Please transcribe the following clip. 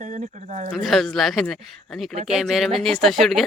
इकडे जाळलं. जावंच लागत नाही. आणि इकडे कॅमेरामॅन नुसता शूट.